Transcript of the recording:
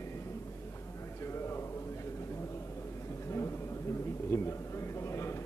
Hindi.